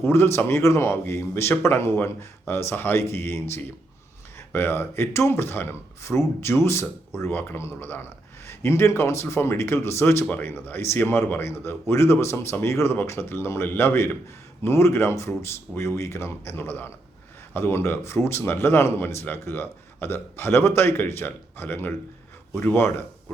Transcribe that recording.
കൂടുതൽ സമീകൃതമാവുകയും വിശപ്പടങ്ങുവാൻ സഹായിക്കുകയും ചെയ്യും. ഏറ്റവും പ്രധാനം fruit juice ഒഴിവാക്കണമെന്നുള്ളതാണ്. Indian Council for Medical Research പറയുന്നത്, ICMR പറയുന്നത്, ഒരു ദിവസം സമീകൃത ഭക്ഷണത്തിൽ നമ്മളെല്ലാവരും 100 ഗ്രാം ഫ്രൂട്ട്സ് ഉപയോഗിക്കണം എന്നുള്ളതാണ്. അതുകൊണ്ട് ഫ്രൂട്ട്സ് നല്ലതാണെന്ന് മനസ്സിലാക്കുക. അത് ഫലവത്തായി കഴിച്ചാൽ ഫലങ്ങൾ ഒരുപാട്.